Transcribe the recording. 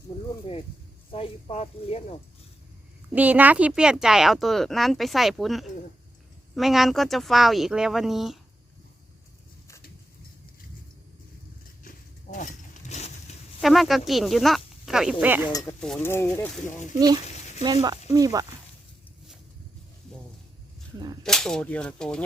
มันร่วมไปใส่อยู่ป่าทุเรียนเอา ดีนะที่เปลี่ยนใจเอาตัวนั้นไปใส่พุ้น เออ ไม่งั้นก็จะฟาวอีกแล้ววันนี้ แต่มันก็กินอยู่เนาะ กับอีแปะ ตัวเดียวก็ตัวใหญ่เด้อพี่น้อง นี่ แม่นบ่ มีบ่ บ่ นะ แต่ตัวเดียวนะตัวใหญ่